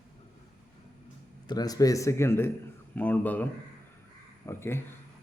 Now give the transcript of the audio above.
ഇത്രയും സ്പേസൊക്കെ ഉണ്ട് മുകൾ ഭാഗം. ഓക്കെ.